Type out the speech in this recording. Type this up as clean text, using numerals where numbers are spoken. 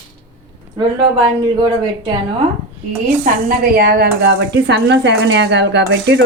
రెండో బాండిల్ కూడా పెట్టాను. ఇవి సన్నగా ఏగాలి కాబట్టి, సన్న సెగన ఏగాలి కాబట్టి.